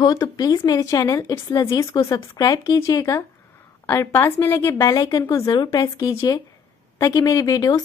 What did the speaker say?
हो तो प्लीज़ मेरे चैनल it's लजीज को सब्सक्राइब कीजिएगा और पास में लगे बेल आइकन को ज़रूर प्रेस कीजिए ताकि मेरी वीडियोस।